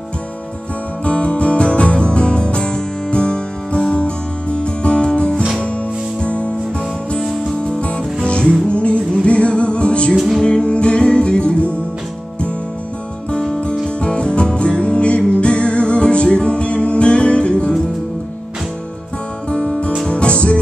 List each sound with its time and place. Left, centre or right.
1.0 s music: left
7.8 s music: left
10.1 s music: centre
10.4 s music: left
13.3 s music: centre
19.5 s music: left